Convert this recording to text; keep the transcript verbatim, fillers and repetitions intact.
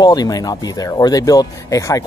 Quality may not be there, or they build a high